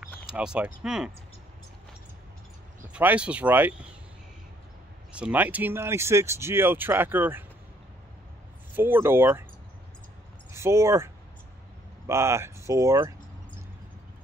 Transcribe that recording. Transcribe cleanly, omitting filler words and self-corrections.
I was like, the price was right. It's a 1996 Geo Tracker 4-door, 4x4.